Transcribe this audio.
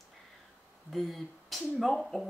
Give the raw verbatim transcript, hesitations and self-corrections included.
Des piments au